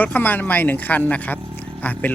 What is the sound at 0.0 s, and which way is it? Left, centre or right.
Speech, left.